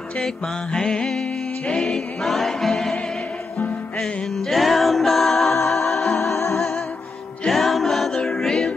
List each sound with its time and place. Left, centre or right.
0.7 s music: centre
2.2 s music: centre
4.0 s music: centre
7.4 s music: centre
8.2 s choir: centre